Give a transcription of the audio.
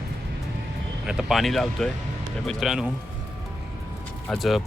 आणि आता पाणी लावतोय. तर मित्रांनो, आज.